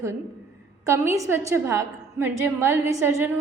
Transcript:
कमी स्वच्छ भाग म्हणजे मलविसर्जन.